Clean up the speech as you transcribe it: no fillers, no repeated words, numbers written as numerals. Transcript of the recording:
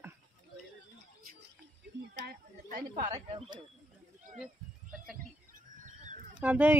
അത്.